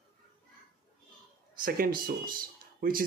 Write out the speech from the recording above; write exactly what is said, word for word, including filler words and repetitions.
Second source, which is